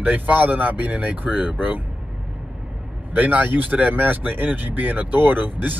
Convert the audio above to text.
They father not being in their crib, bro. They not used to that masculine energy being authoritative. This